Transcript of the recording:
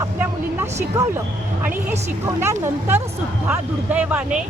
आपल्या मुलींना शिकवलं आणि हे शिकवल्यानंतर सुद्धा दुर्दैवाने.